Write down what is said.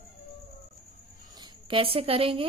कैसे करेंगे?